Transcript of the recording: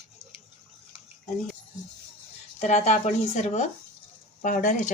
आणि तर आता आपण ही सर्व पावडर ह्याच्या.